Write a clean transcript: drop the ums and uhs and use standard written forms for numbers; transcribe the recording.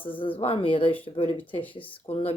Rahatsızlığınız var mı ya da işte böyle bir teşhis konulabilir.